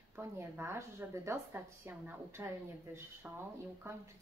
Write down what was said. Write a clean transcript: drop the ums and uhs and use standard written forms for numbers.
Ponieważ, żeby dostać się na uczelnię wyższą i ukończyć